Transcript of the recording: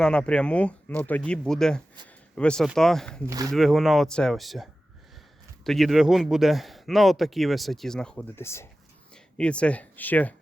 Напряму, але тоді буде висота двигуна оце ось. Тоді двигун буде на отакій висоті знаходитись. І це ще.